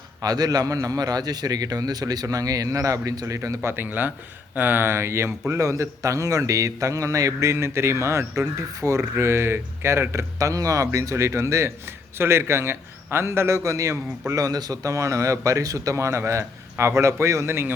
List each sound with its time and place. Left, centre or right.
0.2 s a man's voice: right
3.7 s speech: right
5.5 s a man's voice: right
10.3 s a man's voice: right
12.1 s a man's voice: right